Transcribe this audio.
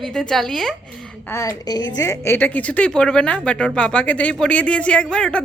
টিভিতে চালিয়ে। আর এই যে এটা কিছুতেই পড়বে না, বাট ওর পাপাকে যেই পরিয়ে দিয়েছি একবার, ওটা।